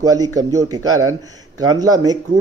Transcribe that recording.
वाली कमजोर के कारण कांदला में क्रूड।